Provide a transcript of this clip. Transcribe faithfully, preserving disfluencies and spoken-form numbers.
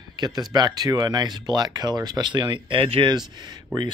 Get this back to a nice black color, especially on the edges where you